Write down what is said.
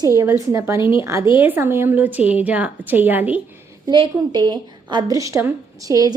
చేయవలసిన పనిని అదే సమయంలో చేయాలి, లేకుంటే అదృష్టం.